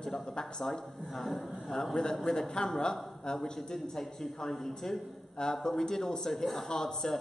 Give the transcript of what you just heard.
Up the backside with a camera, which it didn't take too kindly to. But we did also hit a hard surface.